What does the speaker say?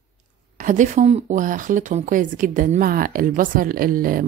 هضيفهم وهخلطهم كويس جدا مع البصل.